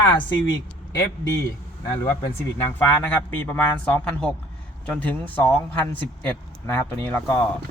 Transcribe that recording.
Civic FD นะหรือว่าเป็น Civic นางฟ้านะครับ ปีประมาณ 2006 จนถึง 2011 นะครับ ตัวนี้แล้วก็